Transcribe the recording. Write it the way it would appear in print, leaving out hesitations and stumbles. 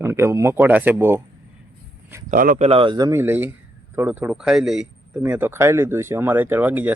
કારણ કે મકોડા છે બહુ. તો હાલો, પહેલાં જમી લઈ, થોડું થોડું ખાઈ લઈ. તમે તો ખાઈ લીધું છે. અમારે અત્યારે વાગી જાય.